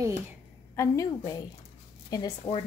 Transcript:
A new way in this ordinary.